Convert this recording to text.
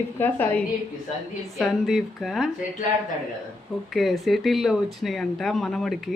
Sai సందీప్కా? Settle ఆడతాడు కదా. Okay, సెటిల్లో వచ్చినాయి అంట మనమడికి.